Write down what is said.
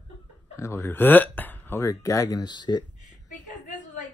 Over here gagging and shit. Because this was like.